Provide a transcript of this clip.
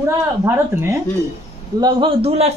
पूरा भारत में लगभग 2 लाख।